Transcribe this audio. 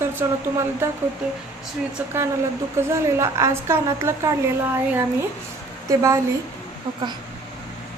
तर चला तुम्हाला दाखवते श्रीचं कानाला दुःख झालेलं. आज कानातलं काढलेलं आहे आम्ही ते बाली. हो का.